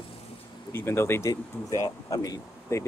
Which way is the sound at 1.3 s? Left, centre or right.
Left.